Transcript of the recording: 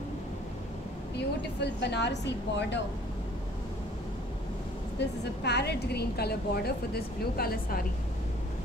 Beautiful Banarasi border. This is a parrot green color border for this blue color saree.